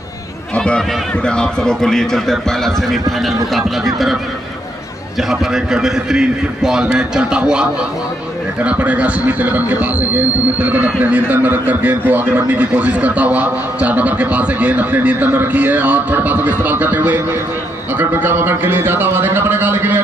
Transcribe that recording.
अब पुनः आप सबों को लिए चलते हैं पहला सेमीफाइनल मुकाबला की तरफ, जहां पर एक बेहतरीन फुटबॉल मैच चलता हुआ। देखना पड़ेगा सुमित इलेवन के पास है गेंद, सुमित इलेवन अपने नियंत्रण में रखकर गेंद को आगे बढ़ने की कोशिश करता हुआ 4 नंबर के पास है गेंद, अपने नियंत्रण में रखी है और थोड़े पासों का इस्तेमाल करते हुए अगर मोमेंट के लिए जाता हुआ देखना पड़ेगा, लेकिन।